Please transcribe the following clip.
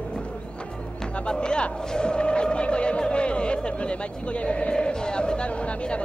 Capacidad. Hay chicos y hay mujeres, ese es el problema. Hay chicos y hay mujeres que apretaron una mina.